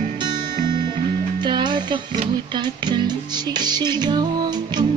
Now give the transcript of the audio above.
Tatakbo, tatalon, sisigaw ang.